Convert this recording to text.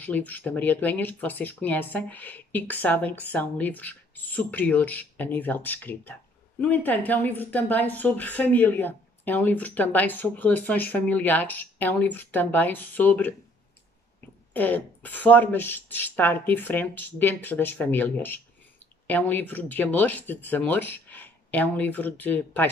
Livros da Maria Dueñas que vocês conhecem e que sabem que são livros superiores a nível de escrita. No entanto, é um livro também sobre família, é um livro também sobre relações familiares, é um livro também sobre formas de estar diferentes dentro das famílias. É um livro de amores, de desamores, é um livro de